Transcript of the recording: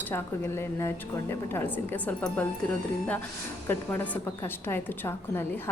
ಚಾಕುಗೆಲ್ಲ ಎಣ್ಣೆ ಹಚ್ಕೊಂಡೆ. ಬಟ್ ಹಳಸಿನಕಾಯಿ ಸ್ವಲ್ಪ ಬಲ್ತಿರೋದ್ರಿಂದ ಕಟ್ ಮಾಡೋಕ್ಕೆ ಸ್ವಲ್ಪ ಕಷ್ಟ ಆಯಿತು ಚಾಕುನಲ್ಲಿ.